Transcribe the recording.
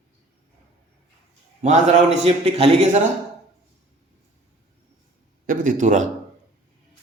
मांजरावनी शेपटी खाली घे जरा. ते बघ ती तुरा.